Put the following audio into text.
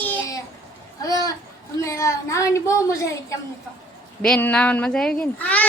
હવે અમે નાવાની બહુ મજા આવી અમને તો. બેન નાવાની મજા આવી ગઈ ને?